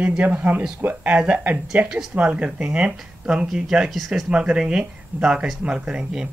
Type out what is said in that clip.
जब हम इसको as a adjective इस्तेमाल करते हैं तो हम क्या किसका इस्तेमाल करेंगे? दा का इस्तेमाल करेंगे।